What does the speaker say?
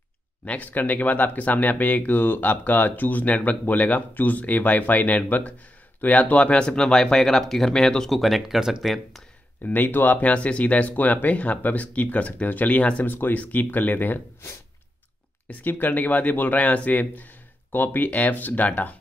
Next करने के बाद आपके सामने यहाँ पे एक आपका चूज़ नेटवर्क बोलेगा, चूज़ ए वाईफाई नेटवर्क। तो या तो आप यहाँ से अपना वाईफाई अगर आपके घर में है तो उसको कनेक्ट कर सकते हैं, नहीं तो आप यहाँ से सीधा इसको यहाँ पे आप स्किप कर सकते हैं। तो चलिए यहाँ से हम इसको स्किप कर लेते हैं। स्किप करने के बाद ये बोल रहा है यहाँ से copy apps data.